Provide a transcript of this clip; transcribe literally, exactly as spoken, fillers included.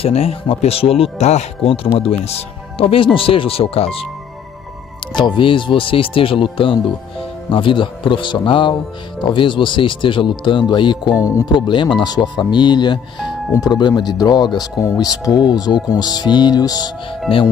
Né? Uma pessoa lutar contra uma doença. Talvez não seja o seu caso. Talvez você esteja lutando na vida profissional, talvez você esteja lutando aí com um problema na sua família, um problema de drogas com o esposo ou com os filhos, né?